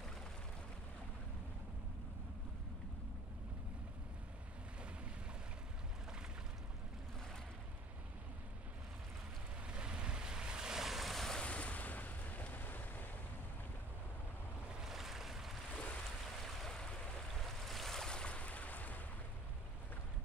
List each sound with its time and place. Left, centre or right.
9.7 s waves: centre
11.4 s a sound: left
14.8 s waves: centre
15.7 s a sound: left
16.4 s stream: centre
17.5 s waves: centre; by 19.0 s left